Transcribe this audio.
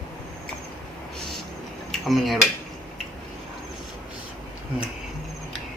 ทำยังไงแบบ